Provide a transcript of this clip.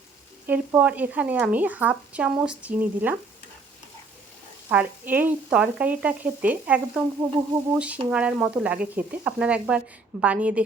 এরপর এখানে আমি হাফ চামচ চিনি দিলাম। আর এই তরকারিটা খেতে একদম হুবহু সিঙ্গারার মতো লাগে খেতে। আপনারা একবার বানিয়ে।